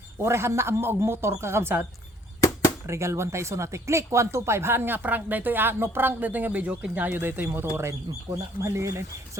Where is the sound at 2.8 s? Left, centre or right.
Right.